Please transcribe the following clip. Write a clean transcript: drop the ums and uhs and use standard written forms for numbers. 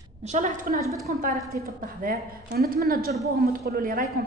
ان شاء الله تكون عجبتكم طريقتي في التحضير، ونتمنى تجربوهم وتقولوا لي رأيكم.